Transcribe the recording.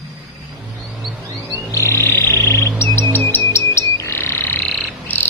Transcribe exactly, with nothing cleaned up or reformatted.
(no speech)